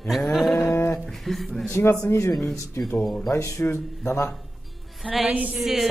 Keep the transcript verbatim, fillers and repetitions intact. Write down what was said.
へー。いちがつにじゅうににちっていうと来週だな。再来週。